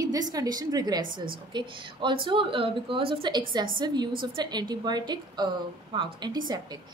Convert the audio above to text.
This condition regresses. Okay, also because of the excessive use of the antibiotic mouth antiseptic.